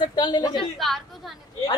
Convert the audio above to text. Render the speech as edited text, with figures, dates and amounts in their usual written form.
Turn ले लीजिए। Car को जाने दो।